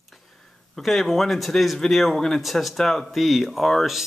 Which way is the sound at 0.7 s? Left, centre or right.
Centre.